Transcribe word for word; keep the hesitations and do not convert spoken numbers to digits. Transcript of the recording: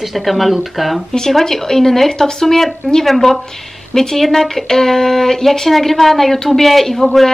Jesteś taka malutka. Jeśli chodzi o innych, to w sumie nie wiem, bo wiecie, jednak e, jak się nagrywa na YouTubie i w ogóle.